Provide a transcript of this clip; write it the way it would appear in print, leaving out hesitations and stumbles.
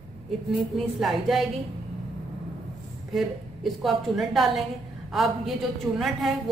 इतनी इतनी सिलाई जाएगी। फिर इसको आप चुनट डाल लेंगे। अब ये जो चुनट है वो।